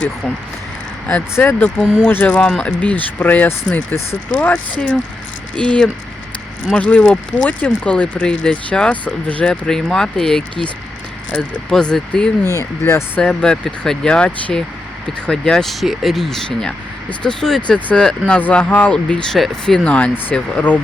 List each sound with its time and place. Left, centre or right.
1.0 s speech: centre
11.7 s speech: centre
12.8 s speech: left
13.2 s speech: centre